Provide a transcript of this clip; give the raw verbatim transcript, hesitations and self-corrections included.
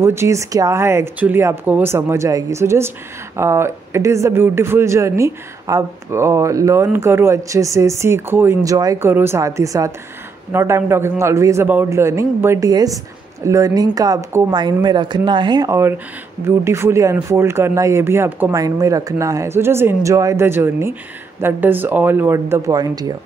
वो चीज़ क्या है एक्चुअली आपको वो समझ आएगी। So just it is the beautiful journey. आप लर्न uh, करो अच्छे से, सीखो, इंजॉय करो साथ ही साथ। Not I am talking always about learning, but yes, learning का आपको माइंड में रखना है और ब्यूटीफुली अनफोल्ड करना ये भी आपको माइंड में रखना है। So just enjoy the journey, that is all what the point here.